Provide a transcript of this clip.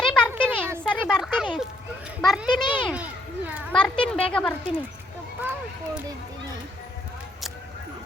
ಸರಿ ಬರ್ತೀನಿ, ಸರಿ ಬರ್ತೀನಿ, ಬರ್ತೀನಿ, ಬರ್ತೀನಿ, ಬೇಗ ಬರ್ತೀನಿ. ಕೊಡಿದ್ದೀನಿ.